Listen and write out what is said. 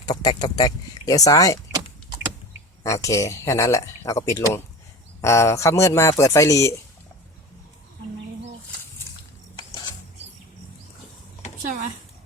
ตอกแตกตอกแตกเลี้ยวซ้าย โอเค แค่นั้นแหละเราก็ปิดลง ค่ำมืดมาเปิดไฟหรี่ อันไหนคะ ใช่ไหม?